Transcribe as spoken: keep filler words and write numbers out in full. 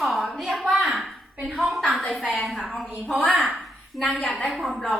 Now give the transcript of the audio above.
ขอเรียกว่าเป็นห้องตามใจแฟนค่ะห้องนี้ เพราะว่านางอยากได้ความร้